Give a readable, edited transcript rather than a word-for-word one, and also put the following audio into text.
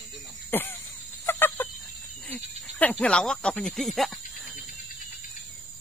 Ngelawak kamu jadinya.